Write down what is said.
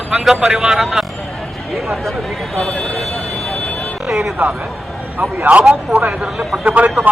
ಸಂಘ ಪರಿವಾರದ ಏನಿದ್ದಾವೆ ಅವು ಯಾವೂ ಕೂಡ ಇದರಲ್ಲಿ ಪ್ರತಿಫಲಿತ.